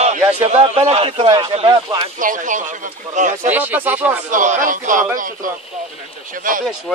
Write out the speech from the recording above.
يا شباب بلا الكترة يا شباب. يا شباب بس أعطوها الصورة، بلا الكترة بلا الكترة. شباب. شوي.